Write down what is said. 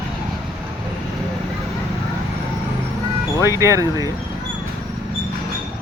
போய்கிட்டே இருக்குது.